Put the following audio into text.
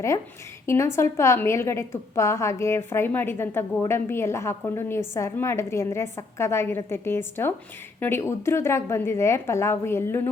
ಇನ್ನೊಂದು ಸ್ವಲ್ಪ ಮೇಲ್ಗಡೆ ತುಪ್ಪ ಹಾಗೆ ಫ್ರೈ ಮಾಡಿದಂಥ ಗೋಡಂಬಿ ಎಲ್ಲ ಹಾಕ್ಕೊಂಡು ನೀವು ಸರ್ವ್ ಮಾಡಿದ್ರಿ ಅಂದರೆ ಸಕ್ಕತ್ತಾಗಿರುತ್ತೆ ಟೇಸ್ಟು. ನೋಡಿ, ಉದ್ರುದ್ರಾಗಿ ಬಂದಿದೆ ಪಲಾವು, ಎಲ್ಲೂ.